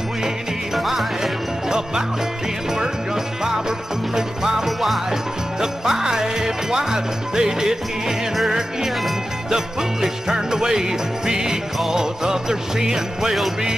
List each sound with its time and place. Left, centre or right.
0.7 s music: centre
4.1 s music: centre
4.6 s music: centre
5.6 s jingle bell: centre
8.5 s music: centre
10.0 s jingle bell: centre